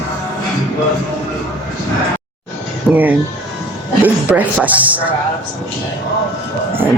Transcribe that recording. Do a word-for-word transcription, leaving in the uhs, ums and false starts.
Yan. Big breakfast. And